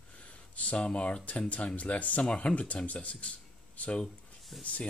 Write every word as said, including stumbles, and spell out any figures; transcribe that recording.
Some are ten times less, some are a hundred times less. So let's see.